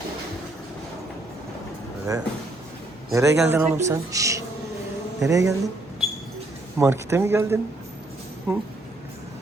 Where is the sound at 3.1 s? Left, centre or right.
Centre.